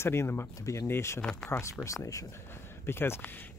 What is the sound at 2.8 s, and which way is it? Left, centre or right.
Speech, left.